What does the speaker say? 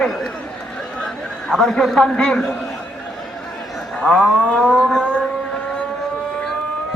আবার সে তানজিম।